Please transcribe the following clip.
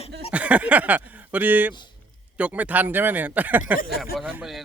พอดีจกไม่ทันใช่ไหมเนี่ย แซ่บบ่ทันบ่ได้